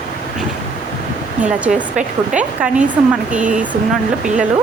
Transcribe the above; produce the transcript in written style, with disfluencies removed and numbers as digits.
ఇలా చేసి పెట్టుకుంటే కనీసం మనకి సున్నుండలు పిల్లలు.